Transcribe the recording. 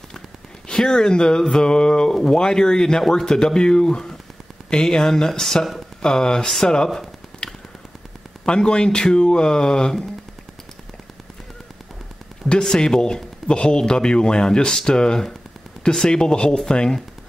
Here in the wide area network, the WAN setup, I'm going to disable the whole WLAN, just disable the whole thing.